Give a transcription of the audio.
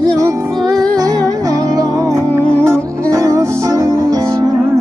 You feel alone in the sunshine.